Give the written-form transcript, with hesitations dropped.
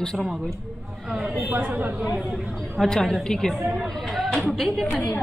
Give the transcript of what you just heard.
दुसरं मागवेल. उपासासारखं. अच्छा, ठीक आहे. कुठे ते पनीर?